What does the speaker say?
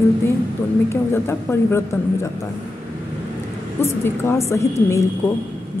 मिलते हैं तो उनमें क्या हो जाता है, परिवर्तन हो जाता है। उस विकार सहित मेल को।